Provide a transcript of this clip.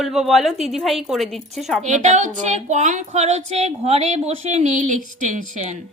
বলবো বলো, দিদিভাই করে দিচ্ছে স্বপ্নটা। এটা হচ্ছে কম খরচে ঘরে বসে নেইল এক্সটেনশন।